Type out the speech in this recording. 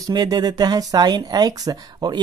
इसमें दे देते हैं साइन एक्स और।